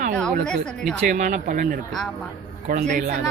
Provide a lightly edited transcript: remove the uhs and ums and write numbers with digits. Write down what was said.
அவங்களுக்கு நிச்சயமான பலன் இருக்கு. ஆமா. குழந்தை இல்லாத.